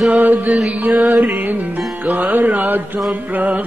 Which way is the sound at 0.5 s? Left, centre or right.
Centre.